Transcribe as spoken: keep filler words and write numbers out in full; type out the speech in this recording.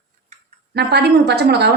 நான் பதிமூணு பச்சை மிளகாவும்.